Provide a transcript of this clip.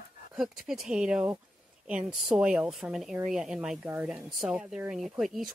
Cooked potato and soil from an area in my garden. So and you put each